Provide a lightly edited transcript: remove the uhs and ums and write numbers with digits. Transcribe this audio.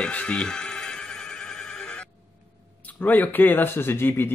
XD. Right, okay, this is a GBD